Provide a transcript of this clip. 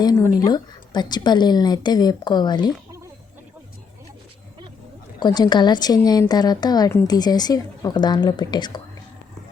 నూనెలో పచ్చి పల్లీలను అయితే వేపుకోవాలి. కొంచెం కలర్ చేంజ్ అయిన తర్వాత వాటిని తీసేసి ఒక దానిలో పెట్టేసుకోవాలి.